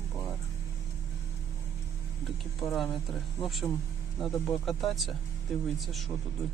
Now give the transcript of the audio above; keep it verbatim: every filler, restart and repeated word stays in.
Бар. Такі параметри. Ну, в общем, надо було кататися, дивитися, що тут.